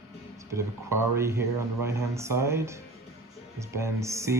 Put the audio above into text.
There's a bit of a quarry here on the right hand side. There's Ben's.